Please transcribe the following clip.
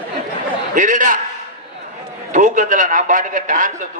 இருடா, தூக்கத்துல நான் பாட்டுக்கு டான்ஸ்.